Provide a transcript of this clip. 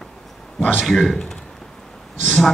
Paske sa.